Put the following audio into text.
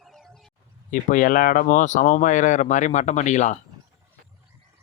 இப்போ எல்லா இடமும் சமமாக இருக்கிற மாதிரி மட்டம் பண்ணிக்கலாம்.